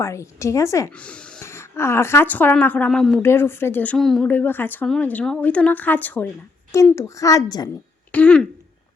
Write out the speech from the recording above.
পারি, ঠিক আছে? আর কাজ করা না করা আমার মুডের উপরে, যে সময় মুড হইব কাজ করবো না, যে সময় ওই তো না কাজ করি না, কিন্তু কাজ জানি।